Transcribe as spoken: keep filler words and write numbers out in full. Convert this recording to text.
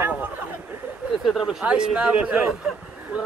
سير ضرب لك شي عايش معاهم.